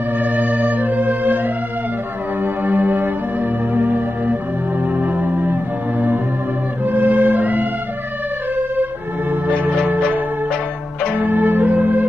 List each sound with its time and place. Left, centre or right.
0.2 s music: right
5.1 s music: right
6.8 s music: right
7.1 s music: right
9.5 s organ: right
11.1 s music: right